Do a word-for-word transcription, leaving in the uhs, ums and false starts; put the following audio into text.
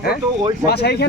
তো ওই বাসা।